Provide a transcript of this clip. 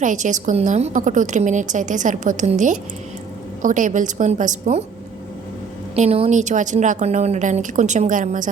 Fry చేసుకుందాం. ఒక 2-3 minutes అయితే సరిపోతుంది. ఒక టేబుల్ స్పూన్ పసుపు. నేను నీచు వాసన రాకుండా ఉండడానికి కొంచెం గరం మసాలా.